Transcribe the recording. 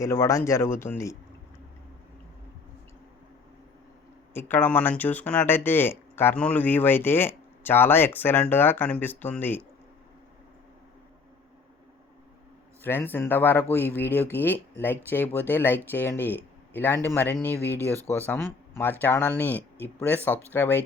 పిలవడం జరుగుతుంది. ఇక్కడ మనం చూసుకున్నట్టయితే కర్నూలు వ్యూ అయితే చాలా ఎక్సలెంట్గా కనిపిస్తుంది. ఫ్రెండ్స్, ఇంతవరకు ఈ వీడియోకి లైక్ చేయకపోతే లైక్ చేయండి. ఇలాంటి మరిన్ని వీడియోస్ కోసం మా ఛానల్ని ఇప్పుడే సబ్స్క్రైబ్.